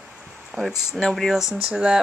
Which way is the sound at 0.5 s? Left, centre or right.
Centre.